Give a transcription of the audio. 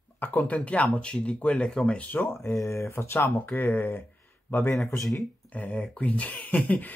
Accontentiamoci di quelle che ho messo, facciamo che va bene così, quindi.